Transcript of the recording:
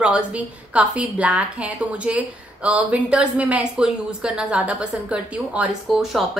Browse भी काफी black हैं, तो मुझे विंटर्स में मैं इसको यूज करना ज्यादा पसंद करती हूँ और इसको शॉपर।